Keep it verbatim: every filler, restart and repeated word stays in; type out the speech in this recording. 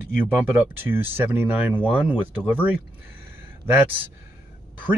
You bump it up to seventy-nine one with delivery. That's pretty